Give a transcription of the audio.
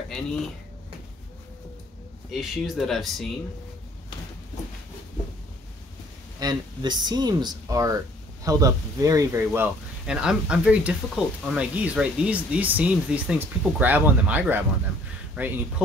Any issues that I've seen, and the seams are held up very, very well. And I'm very difficult on my gis, right? These seams, these things, people grab on them, I grab on them, right? And you pull.